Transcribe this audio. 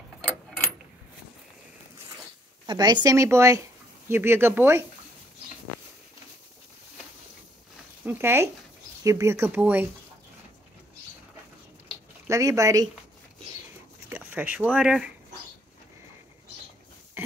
Bye-bye, Sammy boy. You be a good boy. Okay? You be a good boy. Love you, buddy. He's got fresh water.